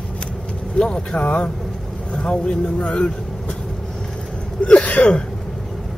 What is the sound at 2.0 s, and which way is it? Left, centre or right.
Speech, left.